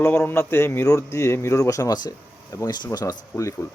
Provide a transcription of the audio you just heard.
Over ওড়নাতে mirror দিয়ে mirror বসানো আছে এবং স্টোন বসানো আছে, ফুললি ফুল।